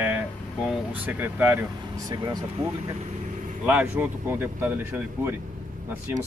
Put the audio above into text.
Com o secretário de Segurança Pública, lá junto com o deputado Alexandre Curi, nós tínhamos